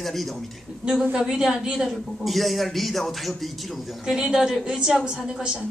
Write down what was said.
なリーダーを見て、 누군가 위대한 리더를 보고 偉大なリーダーを頼って生きるのではなく、 그 리더를 의지하고 사는 것이 아니라.